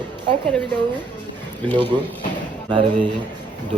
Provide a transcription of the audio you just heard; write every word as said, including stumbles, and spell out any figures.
Ankara vlogu. Vlogu. Merve'yi.